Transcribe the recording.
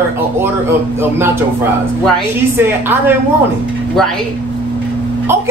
An order of nacho fries. Right. She said, I didn't want it. Right. Okay.